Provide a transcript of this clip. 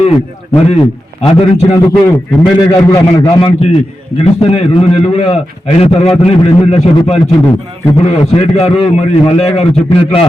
మరి ఆదరించినందుకు ఎమ్మెల్యే గారు కూడా మన గ్రామానికి గెలుస్తూనే 2 నెలలు కూడా అయిన తర్వాతనే ఇప్పుడు 8 లక్షల రూపాయలు ఇచ్చిండ్రు. ఇప్పుడు సేట్ గారు మరి మల్లయ్య గారు చెప్పినట్ల.